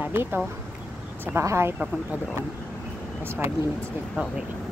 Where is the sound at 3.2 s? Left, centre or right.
Right.